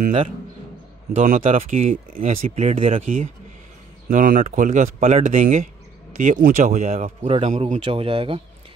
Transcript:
अंदर दोनों तरफ की ऐसी प्लेट दे रखी है, दोनों नट खोल के बस पलट देंगे तो ये ऊंचा हो जाएगा, पूरा डमरू ऊंचा हो जाएगा।